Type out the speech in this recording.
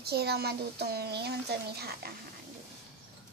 โอเคเรามาดูตรงนี้มันจะมีถาดอาหารอยู่